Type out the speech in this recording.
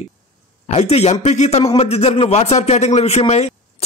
అయితే ఎంపీకి తమకు మధ్య జరిగిన వాట్సాప్ చాటింగ్ల విషయమై